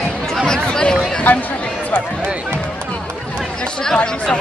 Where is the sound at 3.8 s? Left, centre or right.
Centre.